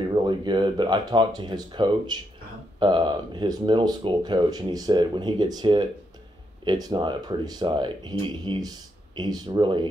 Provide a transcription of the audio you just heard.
Really good. But I talked to his coach, his middle school coach, and he said when he gets hit, it's not a pretty sight. He's really.